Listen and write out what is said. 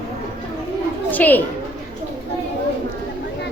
છે.